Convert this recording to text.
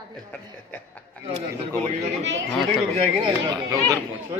तीनों कवर किए। हाँ, रुक जाएगी ना। मैं उधर पहुंच।